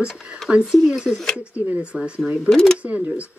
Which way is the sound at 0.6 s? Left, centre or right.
Centre.